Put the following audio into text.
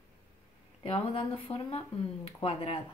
Le vamos dando forma cuadrada.